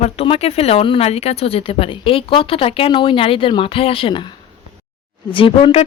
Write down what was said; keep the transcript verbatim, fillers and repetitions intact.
আবার তোমাকে ফেলে অন্য নারীর কাছেও যেতে পারে। এই কথাটা কেন ওই নারীদের মাথায় আসে না? জীবনটা।